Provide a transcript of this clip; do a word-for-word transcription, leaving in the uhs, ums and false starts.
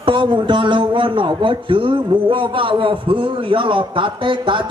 Tao muốn cho lâu我脑我吃，木我把我扶，要老嘎得嘎。